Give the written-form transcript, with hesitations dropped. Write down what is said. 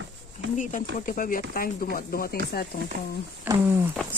Hindi, 10:45 yata tayo dumating sa Tung Chung. Oh.